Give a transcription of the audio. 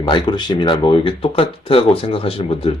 마이크로 심이나 뭐 이게 똑같다고 생각하시는 분들.